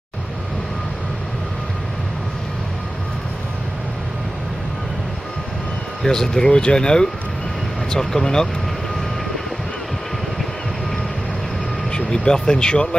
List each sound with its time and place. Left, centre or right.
6.3 s speech: centre
11.9 s speech: centre